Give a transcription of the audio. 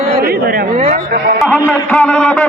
আহমেদ খানের।